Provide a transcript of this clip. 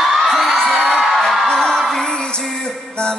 Crazy, I love you.